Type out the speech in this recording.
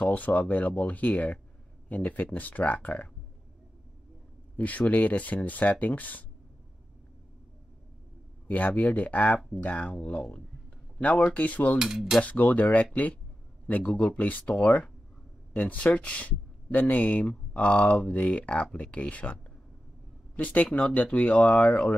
Also available here in the fitness tracker. Usually it is in the settings. We have here the app download. In our case, we'll just go directly in the Google Play Store, then search the name of the application. Please take note that we are already